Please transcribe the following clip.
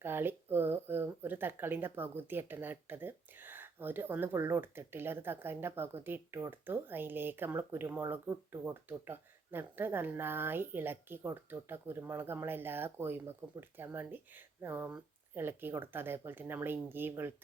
ഒരു തക്കാളിന്റെ പകുതി ഇട്ടാണ് ഇട്ടത്. ഒന്ന് ഫുള്ള് കൊടുത്തിട്ടില്ല, ഒരു തക്കാളിന്റെ പകുതി ഇട്ട് കൊടുത്തു. അതിലേക്ക് നമ്മൾ കുരുമുളക് ഇട്ട് കൊടുത്തു കേട്ടോ. എന്നിട്ട് നന്നായി ഇളക്കി കൊടുത്തു കേട്ടോ. കുരുമുളക് നമ്മളെല്ലാ കോഴിമക്കും പിടിക്കാൻ വേണ്ടി ഇളക്കി കൊടുത്തു. അതേപോലെ തന്നെ നമ്മൾ ഇഞ്ചി വെളുത്തുള്ളി.